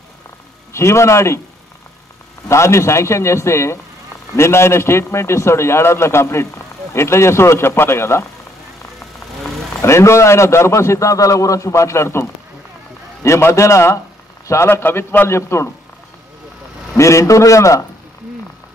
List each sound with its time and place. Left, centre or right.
0.7 s a man's voice: left
2.4 s a man's voice: left
9.8 s a man's voice: left
16.9 s a man's voice: left